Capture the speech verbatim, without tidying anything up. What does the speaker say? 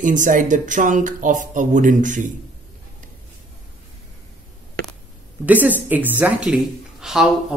Inside the trunk of a wooden tree. This is exactly how a